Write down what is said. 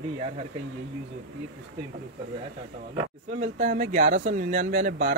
यार हर कहीं यही यूज होती है, कुछ तो इम्प्रूव कर रहा है टाटा वालों। इसमें मिलता है हमें 1199 यानी 12।